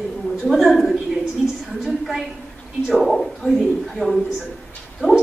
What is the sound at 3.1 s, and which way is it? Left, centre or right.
A man's voice, centre.